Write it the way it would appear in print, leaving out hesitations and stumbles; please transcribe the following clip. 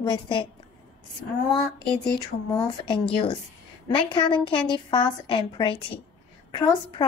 With it. Small, easy to move and use. Make cotton candy fast and pretty. CrossPro